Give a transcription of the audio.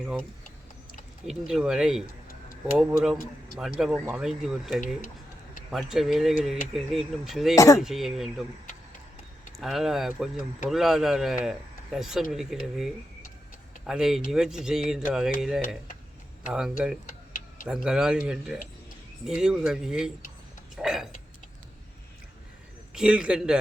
இன்று வரை கோபுரம் மண்டபம் அமைந்து விட்டது. மற்ற வேலைகள் இருக்கிறது, இன்னும் சுதை வேலை செய்ய வேண்டும். அதனால் கொஞ்சம் பொருளாதார கஷ்டம் இருக்கிறது. அதை நிவர்த்தி செய்கின்ற வகையில் அவங்கள் தங்களால் இயன்ற நிதி உதவியை கீழ்கண்ட.